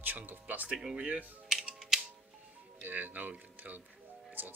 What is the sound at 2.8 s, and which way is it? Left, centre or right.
Speech, right.